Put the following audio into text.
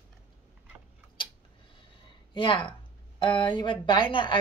Ja, je bent bijna.